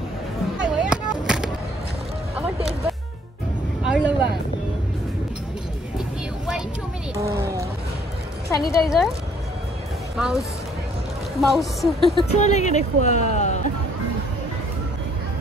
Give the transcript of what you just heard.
আমাৰ টেষ্ট আৰু ল'বা। If you wait 2 minutes. Sanitizer. Mouse. Mouse. ছোৱালীকে দেখুওৱা।